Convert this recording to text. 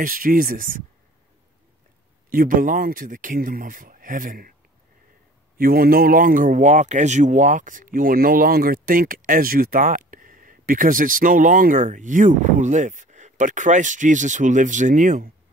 Jesus, you belong to the kingdom of heaven. You will no longer walk as you walked. You will no longer think as you thought, because it's no longer you who live, but Christ Jesus who lives in you.